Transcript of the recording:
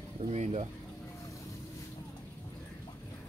Remainder.